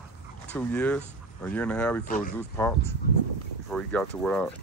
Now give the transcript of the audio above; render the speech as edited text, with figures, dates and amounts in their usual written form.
2 years, a year and a half before Zeus popped, before he got to what I